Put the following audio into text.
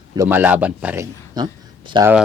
Lumalaban pa rin, no? Sa